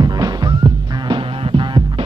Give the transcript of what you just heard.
(no speech)